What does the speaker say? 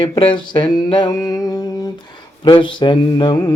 பிரசன்னம் பிரசன்னம்.